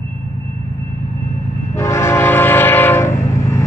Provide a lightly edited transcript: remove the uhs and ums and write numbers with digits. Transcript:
(no speech)